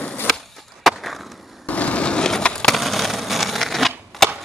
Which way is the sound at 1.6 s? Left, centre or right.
Left.